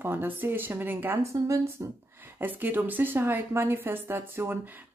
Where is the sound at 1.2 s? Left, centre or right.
Right.